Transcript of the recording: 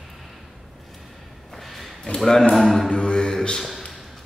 And what I normally do is